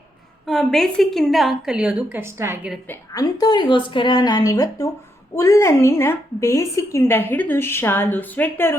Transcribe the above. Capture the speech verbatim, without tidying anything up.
ಬೇಸಿಕ್ಕಿಂದ ಕಲಿಯೋದು ಕಷ್ಟ ಆಗಿರುತ್ತೆ. ಅಂಥವರಿಗೋಸ್ಕರ ನಾನಿವತ್ತು ಉಲ್ಲನ್ನಿನ ಬೇಸಿಕ್ಕಿಂದ ಹಿಡಿದು ಶಾಲು, ಸ್ವೆಟರು.